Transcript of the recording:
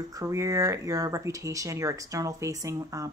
Career, your reputation, your external facing